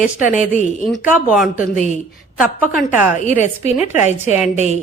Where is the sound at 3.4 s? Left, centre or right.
Left.